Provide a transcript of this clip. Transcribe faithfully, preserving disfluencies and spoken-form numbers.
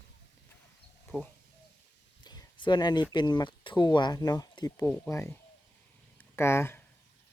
ผู้ ส่วนอันนี้เป็นมักถั่วเนาะที่ปลูกไว้ กะ